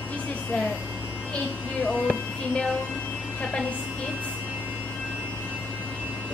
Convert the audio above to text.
This is a 8-year-old female Japanese Spitz.